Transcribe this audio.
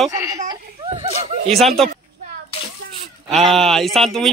ঈশান তো, ঈশান তুমি।